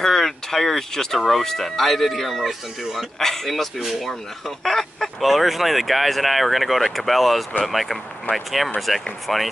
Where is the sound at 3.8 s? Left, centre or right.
Centre.